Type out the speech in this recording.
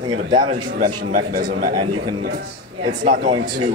Think of a damage prevention mechanism, and you can, it's not going to